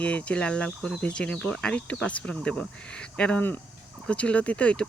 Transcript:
যে লাল লাল করে ভেজে নেব। আর একটু পাঁচফোড়ন দেবো, কারণ কচুরলতি তো একটু।